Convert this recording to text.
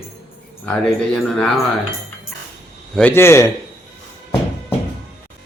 আর এটা যেন না হয়। হয়েছে।